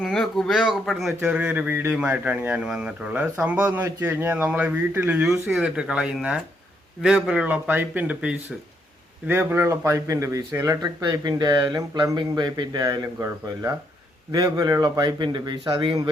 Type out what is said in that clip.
നിങ്ങൾക്ക് ഉപയോഗപ്പെടുന്ന ചെറിയൊരു വീഡിയോയുമായിട്ടാണ് ഞാൻ വന്നിട്ടുള്ളത്. സംഭവം എന്ന് വെച്ച് കഴിഞ്ഞാൽ നമ്മളെ വീട്ടിൽ യൂസ് ചെയ്തിട്ട് കളയുന്ന ഇതേപോലെയുള്ള പൈപ്പിന്റെ പീസ്, ഇലക്ട്രിക് പൈപ്പിന്റെ ആയാലും പ്ലംബിംഗ് പൈപ്പിന്റെ ആയാലും കുഴപ്പമില്ല. ഇതേപോലെയുള്ള പൈപ്പിന്റെ പീസ് അധികം